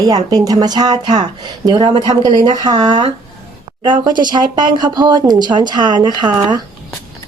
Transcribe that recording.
อย่างเป็นธรรมชาติค่ะ เดี๋ยวเรามาทำกันเลยนะคะ เราก็จะใช้แป้งข้าวโพด1ช้อนชานะคะ